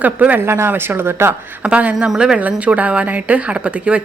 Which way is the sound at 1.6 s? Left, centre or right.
Right.